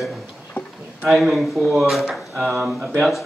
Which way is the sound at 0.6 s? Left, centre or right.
Left.